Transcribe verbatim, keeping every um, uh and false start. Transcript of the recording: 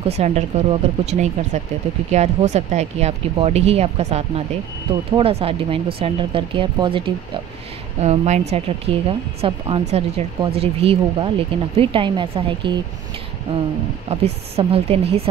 को सरेंडर करो अगर कुछ नहीं कर सकते तो, क्योंकि आज हो सकता है कि आपकी बॉडी ही आपका साथ ना दे। तो थोड़ा सा डिवाइन को सरेंडर करके और positive mind set रखिएगा, सब answer result positive ही होगा। लेकिन अभी टाइम ऐसा है कि अभी संभलते नहीं।